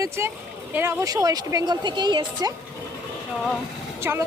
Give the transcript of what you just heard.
এরা অবশ্য ওয়েস্ট বেঙ্গল থেকেই এসছে। তো চলো।